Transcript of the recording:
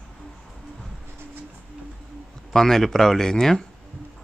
Панель управления.